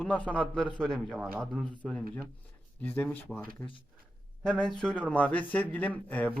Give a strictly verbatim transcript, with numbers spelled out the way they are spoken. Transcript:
Bundan sonra adları söylemeyeceğim abi. Adınızı söylemeyeceğim. Gizlemiş bu arkadaş. Hemen söylüyorum abi. Sevgilim e,